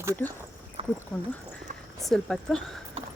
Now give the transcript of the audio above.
ಬಿಟ್ಟು ಕೂತ್ಕೊಂಡು ಸ್ವಲ್ಪ ಹೊತ್ತು.